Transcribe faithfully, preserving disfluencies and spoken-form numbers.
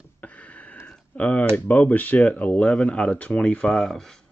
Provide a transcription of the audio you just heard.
All right, Bo Bichette, eleven out of twenty-five.